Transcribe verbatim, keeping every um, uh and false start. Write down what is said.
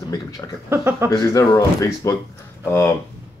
to make him check it because he's never on Facebook. Um,